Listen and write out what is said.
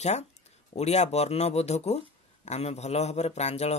ଓଡ଼ିଆ ବର୍ଣ୍ଣବୋଧକୁ ଆମେ ଭଲ ଭାବରେ ପ୍ରାଞ୍ଜଳ।